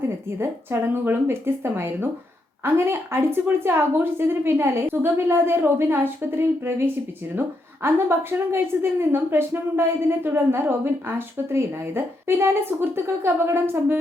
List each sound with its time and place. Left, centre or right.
0.3 s a woman's voice: right